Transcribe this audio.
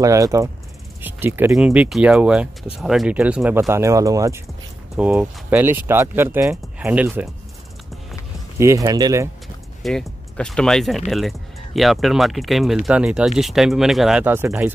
लगाया था, स्टिकरिंग भी किया हुआ है। तो सारा डिटेल्स मैं बताने वाला हूँ आज। तो पहले स्टार्ट करते हैं हैंडल से। ये हैंडल है, ये कस्टमाइज हैंडल है। ये आफ्टर मार्केट कहीं मिलता नहीं था। जिस टाइम पे मैंने कराया था, आज से 2.5